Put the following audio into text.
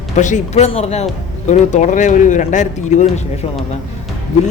പക്ഷേ ഇപ്പോഴെന്ന് പറഞ്ഞാൽ ഒരു തുടരെ ഒരു 2020-ന് ശേഷം എന്ന് പറഞ്ഞാൽ.